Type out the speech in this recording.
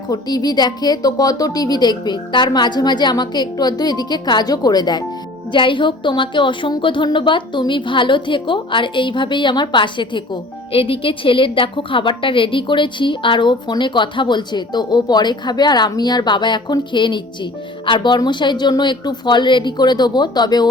TV দেখে তো কত টিভি দেখবে, তার মাঝে মাঝে আমাকে একটু আধটু এদিকে কাজও করে দেয়। যাই হোক, তোমাকে অসংখ্য ধন্যবাদ, তুমি ভালো থেকো আর এইভাবেই আমার পাশে থেকো। এদিকে ছেলের দেখো খাবারটা রেডি করেছি, আর ও ফোনে কথা বলছে, তো ও পরে খাবে, আর আমি আর বাবা এখন খেয়ে নিচ্ছি। আর বর্মশাইয়ের জন্য একটু ফল রেডি করে দেবো, তবে ও